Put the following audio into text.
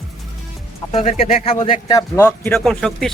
আপনাদেরকে দেখাবো যে একটা ব্লক কিরকম শক্তি।